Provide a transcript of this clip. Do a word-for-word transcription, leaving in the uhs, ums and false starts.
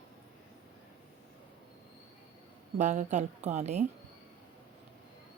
బాగా కలుపుకోవాలి.